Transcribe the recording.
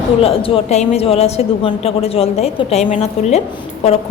তোলা টাইমে জল আসে, 2 ঘন্টা করে জল দেয়, তো টাইমে না তুললে পরক্ষণ।